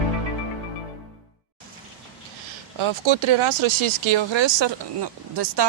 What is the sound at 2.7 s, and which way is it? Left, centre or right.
Speech, right.